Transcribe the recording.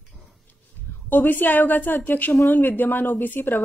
OBC आयोगाचा अध्यक्ष म्हणून विद्यमान ओबीसी.